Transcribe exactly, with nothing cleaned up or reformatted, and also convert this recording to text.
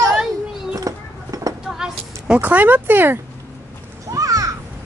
Well, climb up there. Yeah.